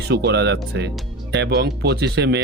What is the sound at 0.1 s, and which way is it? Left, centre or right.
Speech, right.